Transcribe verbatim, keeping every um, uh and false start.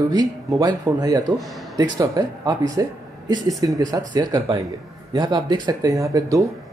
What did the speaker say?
भी mobile phone है या तो डेस्कटॉप है, आप इसे इस स्क्रीन के साथ शेयर कर पाएंगे। यहाँ पे आप देख सकते हैं, यहाँ पे दो।